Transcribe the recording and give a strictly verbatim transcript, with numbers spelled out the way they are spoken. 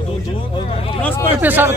Eu pensava